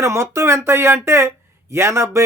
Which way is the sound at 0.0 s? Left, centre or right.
Right.